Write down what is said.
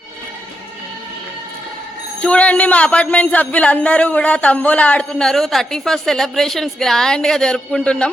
చూడండి, మా అపార్ట్మెంట్ సభ్యులందరూ కూడా తంబోలా ఆడుతున్నారు. 31st celebrations గ్రాండ్గా జరుపుకుంటున్నాం.